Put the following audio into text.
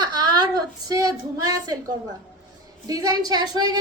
আর হচ্ছে ধুমায়া সেল করবা। ডিজাইন শেষ হয়ে গেলে।